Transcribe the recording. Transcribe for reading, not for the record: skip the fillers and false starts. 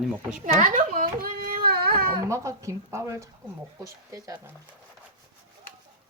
먹고 싶어? 나도 먹고 싶어. 엄마가 김밥을 자꾸 먹고 싶대잖아.